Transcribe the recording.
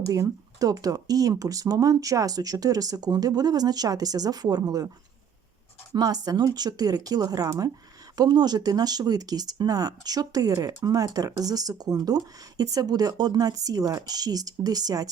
Тобто імпульс в момент часу 4 секунди буде визначатися за формулою: маса 0,4 кг помножити на швидкість на 4 метр за секунду, і це буде 1,6.